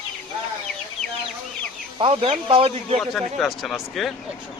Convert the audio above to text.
তাও দেন, তাও দিক দিয়ে। বাচ্চা নিতে আসছেন আজকে?